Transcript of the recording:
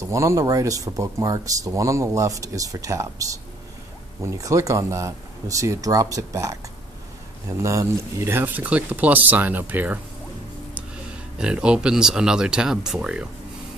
The one on the right is for bookmarks, the one on the left is for tabs. When you click on that, you'll see it drops it back. And then you'd have to click the plus sign up here, and it opens another tab for you.